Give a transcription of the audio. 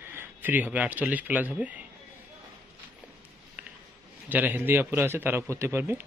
Free হবে, 48 plus হবে। যারা হেলদি আপুরা আছে তারাও পরতে পারবে।